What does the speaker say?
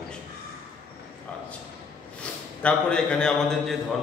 আচ্ছা, তারপরে এখানে আমাদের যে ধর্ম।